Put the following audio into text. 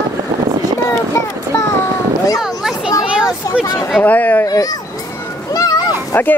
Non, moi c'est Léo Scout. Ouais. OK.